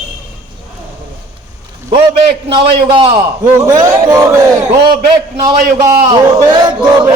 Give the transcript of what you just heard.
Go back Navayuga. Go back, go back. Go back Navayuga. Go back, go back.